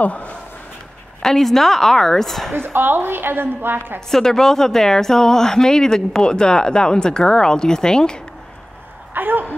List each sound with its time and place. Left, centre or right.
0.0 s speech: left
1.2 s speech: centre
2.5 s a woman's voice: right
4.1 s speech: centre
9.1 s speech: right